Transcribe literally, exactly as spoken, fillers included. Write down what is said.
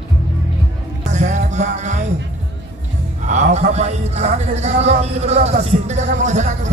แซงว่าไง เอาเข้าไปอีกครั้งหนึ่งนะครับรอบนี้เป็นรอบตัดสินนะครับชนะ